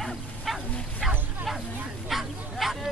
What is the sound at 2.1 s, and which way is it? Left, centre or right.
Bow-wow, centre.